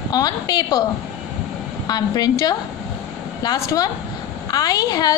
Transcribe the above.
On paper. I'm printer. Last one. I help.